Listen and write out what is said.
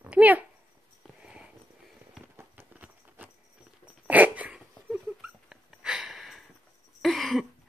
Come here.